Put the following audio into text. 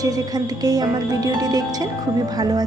যেখান থেকেই আমার ভিডিওটি দেখছেন খুবই ভালো।